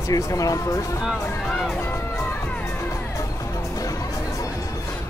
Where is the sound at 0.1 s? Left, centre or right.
Left.